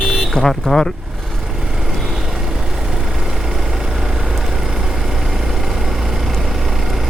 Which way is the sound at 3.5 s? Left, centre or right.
Centre.